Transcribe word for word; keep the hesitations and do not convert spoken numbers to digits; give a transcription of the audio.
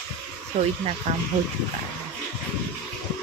सो इतना काम हो चुका है।